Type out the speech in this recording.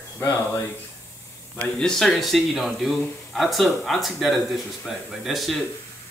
Bro, like there's certain shit you don't do. I took that as disrespect. Like that shit.